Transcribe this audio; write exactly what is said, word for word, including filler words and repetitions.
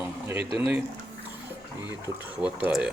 Рідини, її тут хватає.